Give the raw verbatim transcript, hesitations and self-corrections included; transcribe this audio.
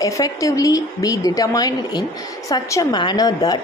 Effectively be determined in such a manner that.